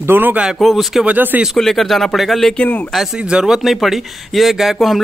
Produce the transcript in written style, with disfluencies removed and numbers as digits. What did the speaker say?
दोनों गाय को, उसके वजह से इसको लेकर जाना पड़ेगा। लेकिन ऐसी ज़रूरत नहीं पड़ी, ये गाय को हम।